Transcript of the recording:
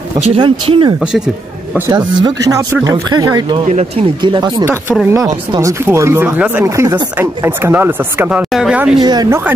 Gelatine. Was steht hier? Was steht Das ist wirklich eine absolute Frechheit. Gelatine, Gelatine. Astaghfirullah. Astaghfirullah. Das ist eine Krise, das ist ein Skandal, das ist Skandal. Wir haben hier noch ein